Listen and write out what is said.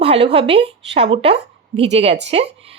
ভালোভাবে সাবুটা ভিজে গেছে।